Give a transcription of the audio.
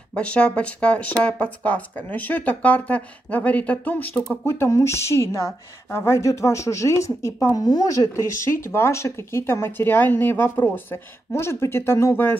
Большая-большая подсказка. Но еще эта карта говорит о том, что какой-то мужчина войдет в вашу жизнь и поможет решить ваши какие-то материальные вопросы. Может быть, это новая